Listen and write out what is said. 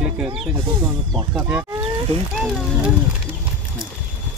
Cái bỏ cả thế. Đúng.